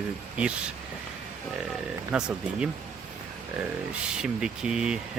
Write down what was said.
Bir nasıl diyeyim, şimdiki.